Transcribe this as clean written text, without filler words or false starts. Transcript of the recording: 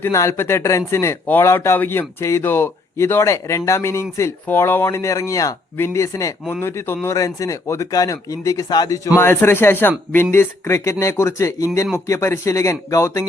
148 റൺസിന് all out ആവുകയും ചെയ്തു. ഇതോടെ രണ്ടാം ഇന്നിംഗ്സിൽ ഫോളോ ഓണിനിറങ്ങിയ വിൻഡീസിനെ 390 റൺസിന് ഒതുക്കാനും ഇന്ത്യക്ക് സാധിച്ചു. മത്സരശേഷം വിൻഡീസ് ക്രിക്കറ്റിനെ കുറിച്ച് ഇന്ത്യൻ മുഖ്യ പരിശീലകൻ ഗൗതം